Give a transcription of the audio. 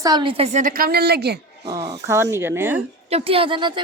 চাউল নিতেছে এটা কামনের লাগে। ও, খাওয়ার নিগে না? কেউ টিয়া দেয় না।